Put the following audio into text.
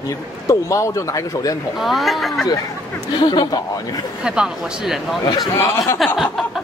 你逗猫就拿一个手电筒，对，这么搞你。太棒了，我是人哦，你是猫。